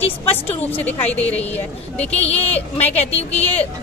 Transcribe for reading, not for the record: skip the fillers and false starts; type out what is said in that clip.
स्पष्ट रूप से दिखाई दे रही है। देखिए, ये मैं कहती हूँ कि ये